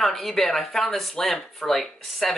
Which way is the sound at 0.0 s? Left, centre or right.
Centre.